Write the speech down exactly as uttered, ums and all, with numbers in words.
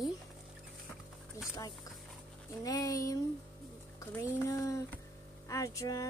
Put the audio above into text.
Just like your name, Karina, address.